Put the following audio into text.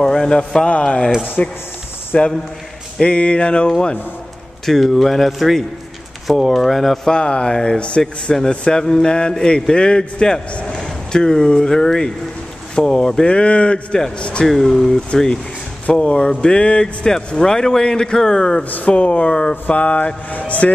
And a 5, 6, 7, 8, and a 1, 2, and a 3, 4, and a 5, 6, and a 7, and 8. Big steps. 2, 3, 4, big steps. 2, 3, 4, big steps. Right away into curves. 4, 5, 6.